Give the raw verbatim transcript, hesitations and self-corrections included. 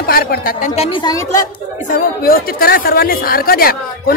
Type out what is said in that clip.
पार पडतात. आणि त्यांनी सांगितलं की सर्व व्यवस्थित करा, सर्वांनी सारखं द्या. कोणा.